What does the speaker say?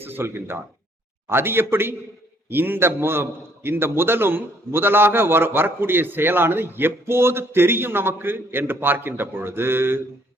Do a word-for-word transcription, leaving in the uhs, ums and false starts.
சொல்கின்றார். அது எப்படி? இந்த இந்த முதலும் முதலாக வர வரக்கூடிய செயலானது எப்போது தெரியும் நமக்கு என்று பார்க்கின்ற பொழுது.